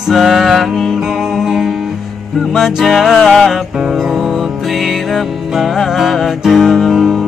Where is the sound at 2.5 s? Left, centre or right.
Centre.